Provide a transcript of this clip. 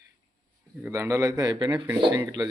ఇక దండలు అయితే అయిపోయినాయి, ఫినిషింగ్ ఇట్లా.